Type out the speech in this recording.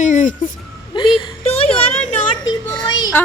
Bittu, you are a naughty boy.